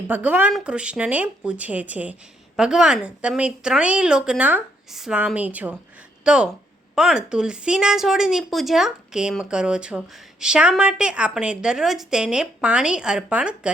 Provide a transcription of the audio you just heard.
ભગવાન કૃષ્ણને પૂછે છે, ભગવાન, તમે ત્રણેય લોકના સ્વામી છો, તો પણ તુલસીના છોડની પૂજા કેમ કરો છો? શા માટે આપણે દરરોજ તેને પાણી અર્પણ